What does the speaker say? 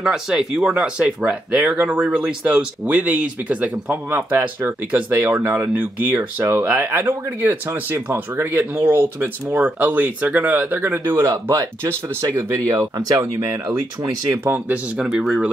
Not safe. You are not safe, Brad. They're going to re-release those with ease because they can pump them out faster because they are not a new gear. So I know we're going to get a ton of CM Punks. We're going to get more Ultimates, more Elites. They're gonna do it up. But just for the sake of the video, I'm telling you, man, Elite 20 CM Punk, this is going to be re-released.